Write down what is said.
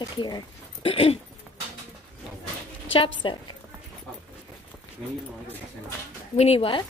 Here. Chapstick. Oh, we need what?